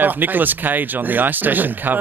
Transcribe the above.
Have Nicolas Cage on the Ice Station cover.